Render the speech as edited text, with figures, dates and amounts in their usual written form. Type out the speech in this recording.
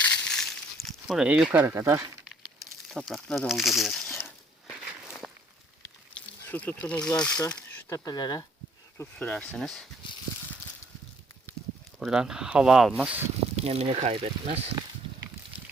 Burayı yukarı kadar toprakla dolduruyoruz. Su tutunuz varsa şu tepelere su tut sürersiniz. Buradan hava almaz, nemini kaybetmez.